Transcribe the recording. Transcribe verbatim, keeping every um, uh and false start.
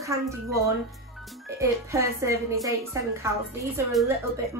Candy one it, per serving is eighty-seven calories. These are a little bit